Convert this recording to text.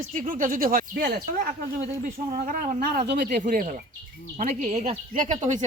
Stick রোগটা যদি হয় বিএলএস, তবে আক্রান্ত জমি থেকে বীজ সংগ্রহ করা, আবার নাড়া জমিতে ফুরিয়ে ফেলা, মানে কি এই গাছ রেখে তো হয়েছে।